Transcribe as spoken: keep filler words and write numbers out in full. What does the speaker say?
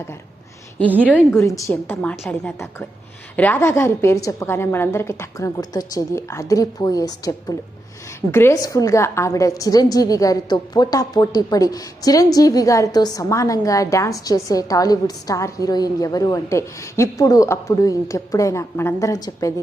గారు. ఈ హీరోయిన్ గురించి ఎంత మాట్లాడినా తక్కువే. రాధా గారి పేరు చెప్పగానే మనందరికీ టక్కున గుర్తొచ్చేది అదిరిపోయే స్టెప్పులు. గ్రేస్ఫుల్గా ఆవిడ చిరంజీవి గారితో పోటా పోటీ పడి చిరంజీవి గారితో సమానంగా డ్యాన్స్ చేసే టాలీవుడ్ స్టార్ హీరోయిన్ ఎవరు అంటే ఇప్పుడు, అప్పుడు, ఇంకెప్పుడైనా మనందరం చెప్పేది.